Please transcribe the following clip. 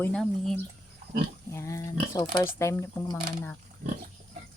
Namin. Yan. So, first time niyo pong manganak.